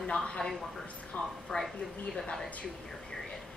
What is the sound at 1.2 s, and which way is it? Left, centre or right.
Speech, left.